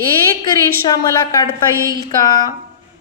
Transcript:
एक रेषा मला काढता येईल का?